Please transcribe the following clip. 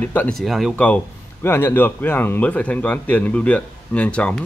Đến tận địa chỉ hàng yêu cầu. Quý hàng nhận được, quý hàng mới phải thanh toán tiền đến bưu điện nhanh chóng.